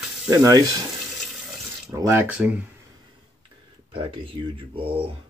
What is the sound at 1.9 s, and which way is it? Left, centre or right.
Speech, centre.